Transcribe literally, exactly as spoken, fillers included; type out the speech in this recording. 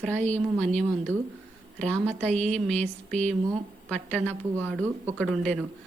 ఎఫ్రాయిము మన్యమందు రామతయిమెస్పీము పట్టణపువాడు ఒకడుండెను.